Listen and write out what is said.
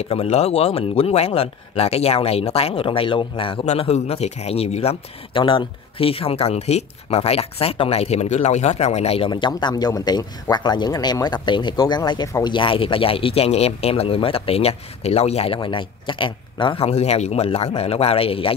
Rồi mình lớ quớ mình quýnh quán lên là cái dao này nó tán vào trong đây luôn, là lúc đó nó hư, nó thiệt hại nhiều dữ lắm. Cho nên khi không cần thiết mà phải đặt sát trong này thì mình cứ lôi hết ra ngoài này rồi mình chống tâm vô mình tiện. Hoặc là những anh em mới tập tiện thì cố gắng lấy cái phôi dài thiệt là dài, y chang như em là người mới tập tiện nha, thì lôi dài ra ngoài này chắc ăn, nó không hư hao gì của mình, lỡ mà nó qua đây thì gãy.